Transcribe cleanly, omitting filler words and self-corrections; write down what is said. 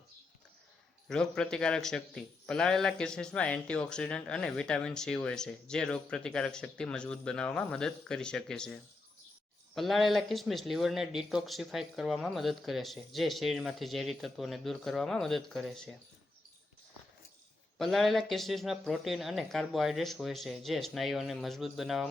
રોગ પ્રતિકારક શક્તિ. પલાળેલા કિસમિસમાં એન્ટીઓક્સિડન્ટ અને વિટામિન સી હોય છે, જે રોગ પ્રતિકારક શક્તિ મજબૂત બનાવવામાં મદદ કરી શકે છે. પલાળેલા કિસમિસ લીવરને ડિટોક્સિફાય કરવામાં મદદ કરે છે, જે શરીરમાંથી ઝેરી તત્વોને દૂર કરવામાં મદદ કરે છે. પલાળેલા કિસમિસમાં પ્રોટીન અને કાર્બોહાઈડ્રેટ્સ હોય છે, જે સ્નાયુઓને મજબૂત બનાવવામાં.